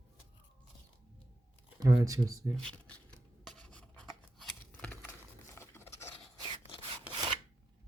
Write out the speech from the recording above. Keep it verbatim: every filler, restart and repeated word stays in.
Hemen açayım size.